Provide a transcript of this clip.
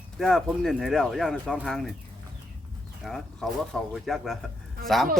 แต่ผมเน้นให้แล้วอย่างละสองหางนี่ เขาว่าเขาก็จักแล้ว สาม